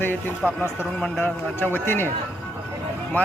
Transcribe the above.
येथील पापनास तरुण मंडळाच्या वतीने.